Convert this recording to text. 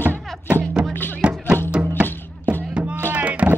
I have to get one for each of us. Mine.